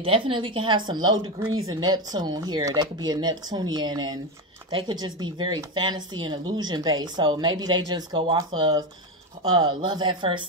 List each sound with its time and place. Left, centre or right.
0.0 s speech: right